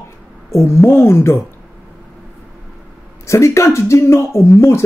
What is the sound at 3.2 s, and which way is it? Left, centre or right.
Speech, left.